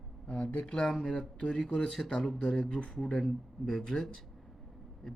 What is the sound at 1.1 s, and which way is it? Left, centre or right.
Speech, left.